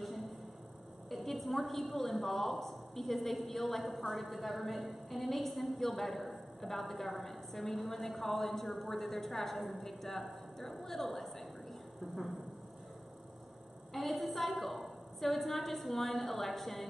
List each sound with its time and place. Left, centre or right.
0.0 s a sound: centre
1.1 s a woman's voice: centre
13.9 s a woman's voice: centre